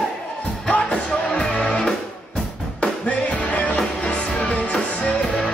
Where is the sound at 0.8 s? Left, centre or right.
Left.